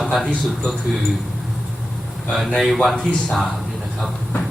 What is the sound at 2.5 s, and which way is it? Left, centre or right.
Speech, centre.